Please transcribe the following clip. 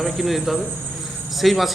কিনে নিতে হবে। সেই মাছি।